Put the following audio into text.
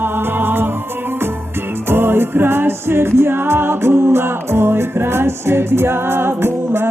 Ой, краще б я була, ой, краще б я була.